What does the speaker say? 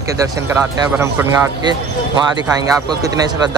के दर्शन कराते हैं ब्रह्मकुंड घाट के, वहाँ दिखाएंगे आपको कितने श्रद्धा।